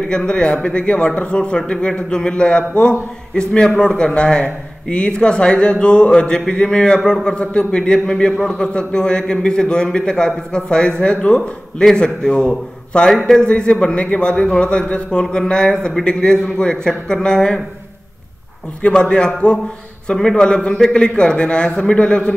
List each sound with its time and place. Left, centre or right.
0.1 s a man's voice: centre
18.8 s a man's voice: left